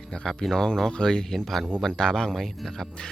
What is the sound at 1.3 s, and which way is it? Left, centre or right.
Speech, centre.